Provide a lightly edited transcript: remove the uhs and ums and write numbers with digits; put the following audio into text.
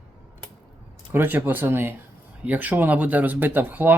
Коротше, пацани, якщо вона буде розбита в хлам,